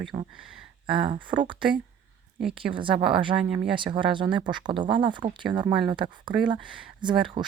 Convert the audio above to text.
Фрукти, які за бажанням, я цього разу не пошкодувала фруктів, нормально так вкрила. Зверху.